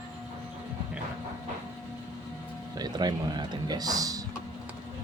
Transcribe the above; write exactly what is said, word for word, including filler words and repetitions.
Ayan. So, i-try muna natin, guys.